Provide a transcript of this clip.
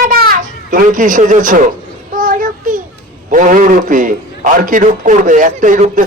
দাস। তুমি কি সেজেছো? বহুরূপী। বহুরূপী। আর কি রূপ করবে? একটাই রূপ।